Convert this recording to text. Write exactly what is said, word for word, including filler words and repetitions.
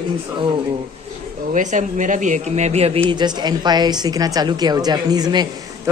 ओ ओ वैसा मेरा भी है कि मैं भी अभी just N five सीखना चालू किया हूँ जापानीज़ में। तो।